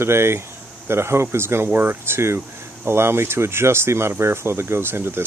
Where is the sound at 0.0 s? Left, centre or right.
Right.